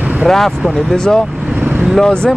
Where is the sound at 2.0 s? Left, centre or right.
Centre.